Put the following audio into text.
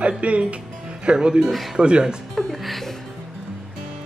I think. Here, we'll do this. Close your eyes. Okay.